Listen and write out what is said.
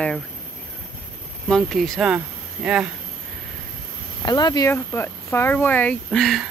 Monkeys, huh? Yeah. I love you, but far away.